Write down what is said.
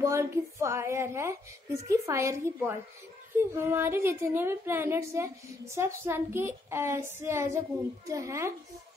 Ball की fire है, किसकी? फायर की बॉल। कि हमारे जितने भी प्लैनेट्स हैं सब सन के ऐसे ऐसे घूमते हैं।